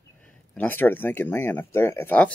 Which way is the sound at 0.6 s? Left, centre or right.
Centre.